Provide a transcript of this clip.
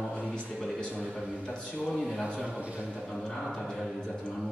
Riviste quelle che sono le pavimentazioni, nella zona completamente abbandonata verrà realizzata una